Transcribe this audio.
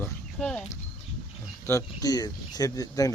เคย ตะกี้เฮ็ดจั่ง